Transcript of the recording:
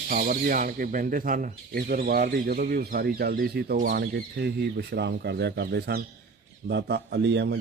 صابر جی آن کے بہندے سن۔ اس دربار دی جدوں وی اساری چلدی سی تاں اوہ آن کے ایتھے ہی وشرام کردیا کردے سن۔ داتا علی احمد۔